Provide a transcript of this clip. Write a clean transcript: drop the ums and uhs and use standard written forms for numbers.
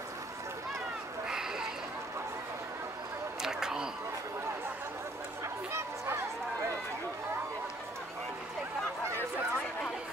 I can't.